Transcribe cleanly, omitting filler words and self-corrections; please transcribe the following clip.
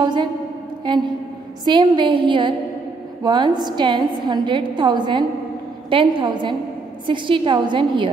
And same way here, ones, tens, 100,000, 10,000, 60,000 here.